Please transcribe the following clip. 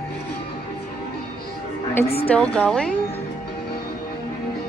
It's still going?